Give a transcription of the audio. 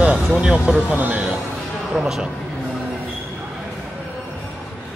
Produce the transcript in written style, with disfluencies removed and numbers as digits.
조니 워커를 파는 애예요. 프로모션.